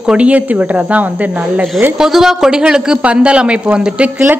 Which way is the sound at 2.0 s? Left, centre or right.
Centre.